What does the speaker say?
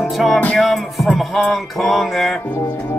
Tom Yum from Hong Kong there.